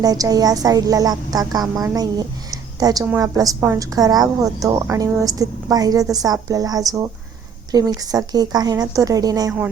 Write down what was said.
या साईडला लागता कामा नाही आहे, त्याच्यामुळे आपला स्पंज खराब होतो आणि व्यवस्थित पाहिजे तसा आपल्याला हा जो प्रीमिक्सचा केक आहे ना तो रेडी नाही होणार.